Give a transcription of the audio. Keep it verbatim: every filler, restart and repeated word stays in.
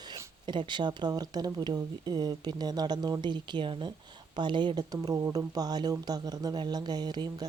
രക്ഷാപ്രവർത്തനം പുരോഗ പിന്നെ നടന്നുകൊണ്ടിരിക്കുകയാണ്. പലയിടത്തും റോഡും പാലവും തകർന്ന് വെള്ളം കയറിയും.